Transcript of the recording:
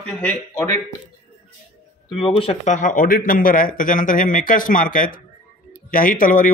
हे ऑडिट तुम्ही बघू शकता, हा ऑडिट नंबर आहे. त्याच्यानंतर हे मेकर्स मार्क आहेत. याही तलवारी.